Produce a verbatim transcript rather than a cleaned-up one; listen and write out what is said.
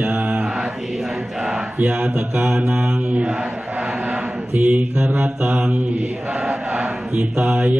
จา ยาตกานัง ทีฆรตัง หิตาย